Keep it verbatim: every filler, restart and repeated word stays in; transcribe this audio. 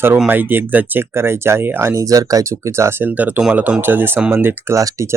सर्व माहिती एकदा चेक करायची आहे आणि जर काही चुकीचं असेल तर तुम्हाला तुमच्या जे संबंधित क्लास टीचर.